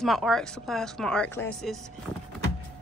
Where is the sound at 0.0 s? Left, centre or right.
Centre.